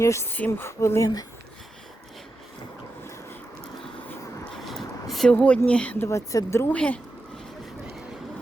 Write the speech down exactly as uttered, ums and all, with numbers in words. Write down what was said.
Ніж сім хвилин. Сьогодні двадцять друге.